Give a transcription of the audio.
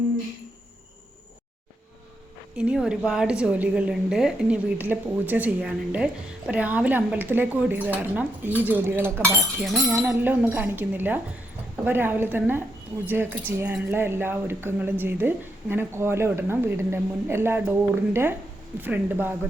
ഇനി ഒരുപാട് ജോലികളുണ്ട്. ഇനി വീട്ടിൽ പൂജ ചെയ്യാനുണ്ട്. അപ്പോൾ രാവിലെ അമ്പലത്തിലേക്ക് ഓടിയത് കാരണം ഈ ജോലികളൊക്കെ ബാക്കിയാണ്. ഞാനെല്ലാം ഒന്നും കാണിക്കുന്നില്ല. അപ്പോൾ രാവിലെ തന്നെ പൂജയൊക്കെ ചെയ്യാനുള്ള എല്ലാ ഒരുക്കങ്ങളും ചെയ്ത് ഇങ്ങനെ കോലം ഇടണം. വീടിന്റെ മുൻ എല്ലാ ഡോറിന്റെ ഫ്രണ്ട് ഭാഗത്തും.